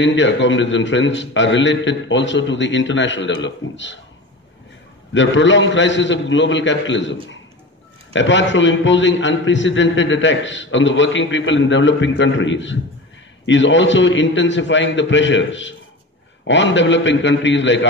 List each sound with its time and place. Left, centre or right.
0.0 s a man's voice: left
5.1 s a man's voice: left